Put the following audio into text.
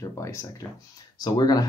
Bisector. So we're going to